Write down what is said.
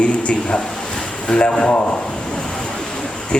จริงๆครับ แล้วก็ ที่